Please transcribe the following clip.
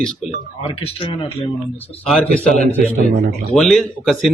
తీసుకోలేదు. ఆర్కెస్ట్రా కానీ అట్లా ఏమైనా ఉందా సార్? ఆర్కెస్ట్రా లాంటిది ఏం లేదు. ఓన్లీ ఒక సినిమా.